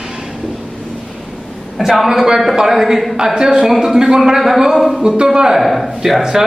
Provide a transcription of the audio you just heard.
আচ্ছা, আমরা তো কয়েকটা পাড়ায় থাকি। আচ্ছা সন্তু, তুমি কোন পাড়ায় থাকো? উত্তর পাড়ায়? ঠিক, আচ্ছা।